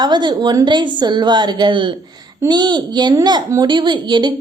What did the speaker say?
ஒன்றை சொல்வார்கள். நீ என்ன முடிவு எடுக்க